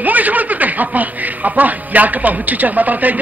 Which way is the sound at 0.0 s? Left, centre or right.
Right.